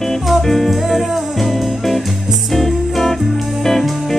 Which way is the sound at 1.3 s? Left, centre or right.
Centre.